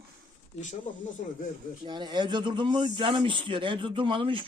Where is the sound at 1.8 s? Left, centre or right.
Centre.